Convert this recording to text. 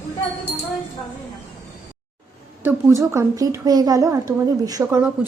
তো পুজো কমপ্লিট হয়ে গেল। আর তোমাদের বিশ্বকর্মা পুজো।